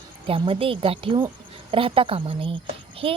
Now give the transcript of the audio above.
त्यामध्ये गाठी राहता कामा नये. हे.